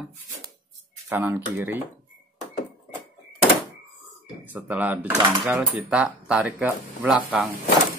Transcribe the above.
Kanan kiri. Setelah dicongkel kita tarik ke belakang.